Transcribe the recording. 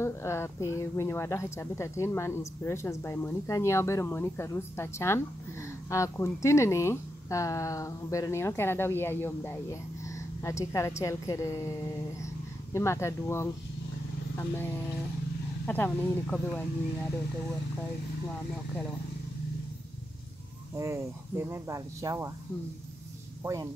Pi winyowa dok i cabit atin man Inspirations by Monica. Nyiŋa obedo Monica Ruth Acan. Kun tin-ni obedo nino okene dok yia yom daŋ iye. Atye karacel kede imat adwoŋ ame atamo ni yin ikobbiwa nyiŋi, a doŋ ote wot oko i ŋo ame okelowa. Pe me balo cawa. Point.